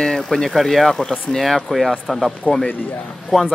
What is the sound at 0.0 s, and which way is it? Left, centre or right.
Speech, centre.